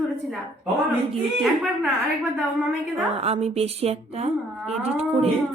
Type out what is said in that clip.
ধরেছিলাম। ভিডিওটি একবার না, আরেকবার দাও, মামাইকে দাও। আমি বেশি একটা এডিট করে।